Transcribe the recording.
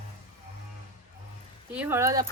ही हळद आपण.